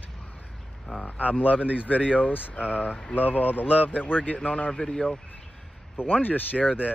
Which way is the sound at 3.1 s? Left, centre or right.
Left.